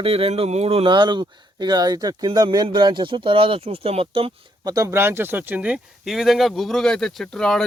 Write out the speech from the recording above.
2, 3, 4 ఇక అయితే కింద మెయిన్ బ్రాంచెస్, తర్వాత చూస్తే మొత్తం బ్రాంచెస్ వచ్చింది. ఈ విధంగా గుబురుగా అయితే చెట్టు రావడం.